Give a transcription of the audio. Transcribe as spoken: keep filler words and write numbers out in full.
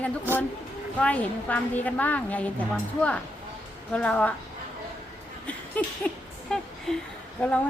กันทุกคนก็ให้เห็นความดีกันบ้างอย่าเห็นแต่ความชั่ว ก็เราอะ ก็เรา